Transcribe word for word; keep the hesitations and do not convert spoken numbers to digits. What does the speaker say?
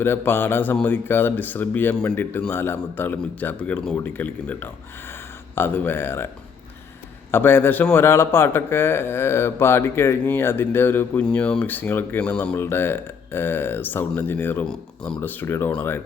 ഇവരെ പാടാൻ സമ്മതിക്കാതെ ഡിസ്റ്റർബ് ചെയ്യാൻ വേണ്ടിയിട്ട് നാലാമത്തെ ആൾ മിച്ചാപ്പി കിടന്ന് ഓടിക്കളിക്കുന്നുണ്ട് കേട്ടോ, അത് വേറെ. അപ്പോൾ ഏകദേശം ഒരാളെ പാട്ടൊക്കെ പാടിക്കഴിഞ്ഞ് അതിന്റെ ഒരു കുഞ്ഞു മിക്സിങ്ങുകളൊക്കെയാണ് നമ്മളുടെ സൗണ്ട് എഞ്ചിനീയറും നമ്മുടെ സ്റ്റുഡിയോയുടെ ഓണറായിട്ട്.